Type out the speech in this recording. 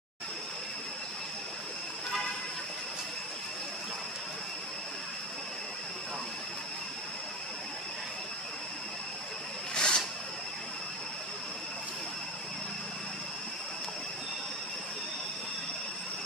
(no speech)